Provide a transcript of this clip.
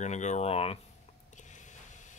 Going to go wrong.